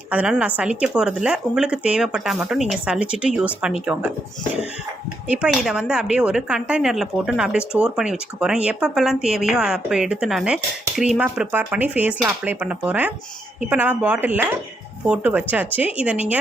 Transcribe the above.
அதனால் நான் சலிக்க போகிறதில்ல. உங்களுக்கு தேவைப்பட்டால் மட்டும் நீங்கள் சலிச்சுட்டு யூஸ் பண்ணிக்கோங்க. இப்போ இதை வந்து அப்படியே ஒரு கண்டெய்னரில் போட்டு நான் அப்படியே ஸ்டோர் பண்ணி வச்சுக்க போகிறேன். எப்பப்பெல்லாம் தேவையோ அப்போ எடுத்து நான் க்ரீமாக ப்ரிப்பேர் பண்ணி ஃபேஸில் அப்ளை பண்ண போகிறேன். இப்போ நம்ம பாட்டிலில் போட்டு வச்சாச்சு. இதை நீங்கள்